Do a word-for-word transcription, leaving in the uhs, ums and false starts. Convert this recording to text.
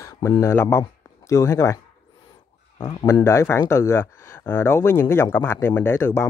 Mình làm bông chưa hết các bạn. Đó, mình để khoảng từ đối với những cái dòng cẩm thạch này mình để từ ba.